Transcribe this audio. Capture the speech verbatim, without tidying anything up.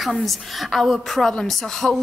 Comes our problem, so hold.